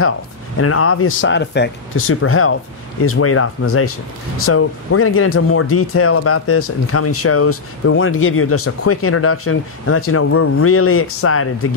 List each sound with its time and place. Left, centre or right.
0.6 s speech: left